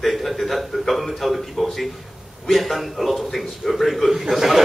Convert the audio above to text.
The government tell the people, see, we have done a lot of things, we're very good because.